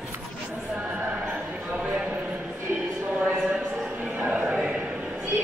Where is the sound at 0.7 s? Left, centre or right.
Centre.